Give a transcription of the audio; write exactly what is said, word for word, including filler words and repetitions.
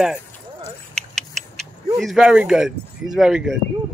That. He's very good. He's very good.